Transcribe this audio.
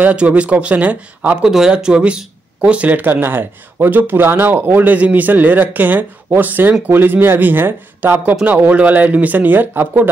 2024 का ऑप्शन है, आपको 2024 को सिलेक्ट करना है। और जो पुराना ओल्ड एडमिशन ले रखे हैं और सेम कॉलेज में अभी हैं तो आपको अपना ओल्ड वाला एडमिशन ईयर आपको।